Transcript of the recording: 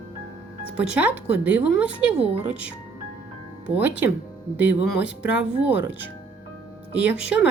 Спочатку дивимось ліворуч, потім дивимось праворуч. І якщо